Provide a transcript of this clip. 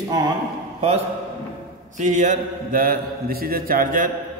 On first, see here, this is a charger.